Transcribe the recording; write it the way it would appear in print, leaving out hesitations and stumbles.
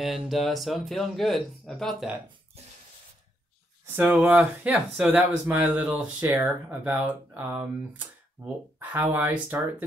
And so I'm feeling good about that. So yeah, so that was my little share about how I start the